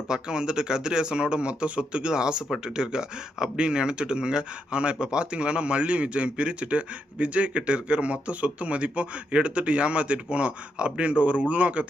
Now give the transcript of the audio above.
பக்கம் வந்துட்டு கதிரேசனோட மொத்த சொத்துக்கு ஆசைப்பட்டுட்டு இருக்கா அப்படின்னு நினச்சிட்டு இருந்தேங்க. ஆனால் இப்போ பார்த்தீங்களான்னா மல்லி விஜயம் பிரிச்சுட்டு விஜய் கிட்ட இருக்கிற மொத்த சொத்து மதிப்பும் எடுத்துட்டு ஏமாத்திட்டு போனோம் அப்படின்ற ஒரு உள்நோக்கத்தை.